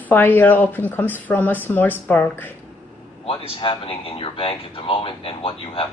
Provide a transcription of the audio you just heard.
Fire often comes from a small spark. What is happening in your bank at the moment and what you have